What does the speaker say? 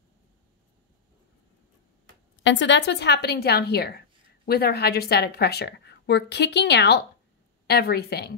And so that's what's happening down here with our hydrostatic pressure. We're kicking out everything.